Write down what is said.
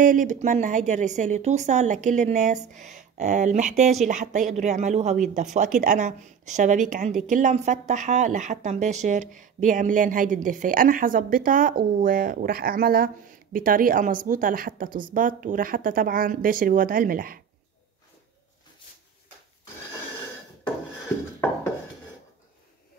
بتمنى هيدي الرسالة توصل لكل الناس المحتاجة لحتى يقدروا يعملوها ويتدفوا. أكيد أنا الشبابيك عندي كلها مفتحة لحتى نباشر بعملان هيدي الدفاية. أنا حظبطها ورح أعملها بطريقة مزبوطة لحتى تزبط، ورح حتى طبعا باشر بوضع الملح.